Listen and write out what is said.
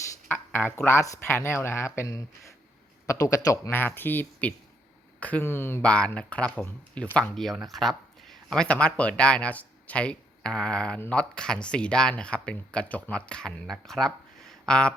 Glass panel นะฮะเป็น ประตูกระจกนะฮะที่ปิด ครึ่งบานนะครับผมหรือฝั่งเดียวนะครับ ไม่สามารถเปิดได้นะใช้ น็อตขัน 4 ด้านนะครับ เป็นกระจกน็อตขันนะครับ